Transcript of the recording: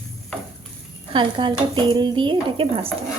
হালকা হালকা তেল দিয়ে এটাকে ভাজতে হবে।